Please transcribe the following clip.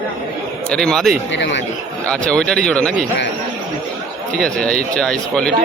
এটা মাদি? এটা মাদি। আচ্ছা, ওইটারই জোড়া নাকি? হ্যাঁ। ঠিক আছে, এই হচ্ছে আইস কোয়ালিটি।